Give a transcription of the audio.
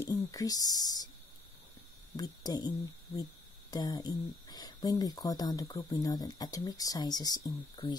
Increase when we go down the group, we know that atomic sizes increase.